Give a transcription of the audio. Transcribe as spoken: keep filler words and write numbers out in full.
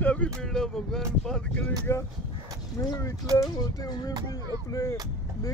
भी बेड़ा भगवान पार करेगा। मैं विकलांग होते हुए भी अपने।